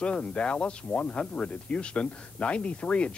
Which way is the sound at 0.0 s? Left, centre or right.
Left.